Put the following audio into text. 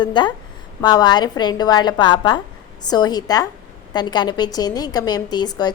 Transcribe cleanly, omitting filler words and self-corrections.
ఉందా మా వారి ఫ్రెండ్ వాళ్ళ పాప సోహిత, తనకి అనిపించింది. ఇంకా మేము తీసుకొచ్చి.